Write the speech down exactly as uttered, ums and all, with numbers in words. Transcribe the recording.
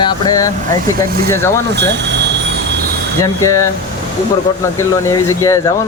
આપણે અહીંથી કંઈક બીજે જવાનું છે, જેમ કે ઉપરકોટનો કિલ્લો ને એવી જગ્યાએ જવાનું.